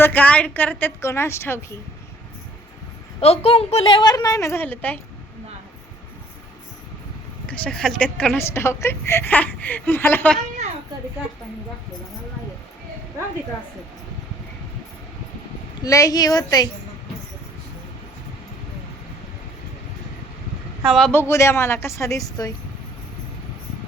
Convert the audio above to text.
काय करतात कोणास ठाऊक ही. ओ कुंकू लय वर नाही ना झालं ताय? कशा घालतात कोणास ठाऊक मला. कधी घालताना घातलेला मला नाही येत. राहू दे का असं. लय ही होतय. हवा बघू द्या मला कसा दिसतोय.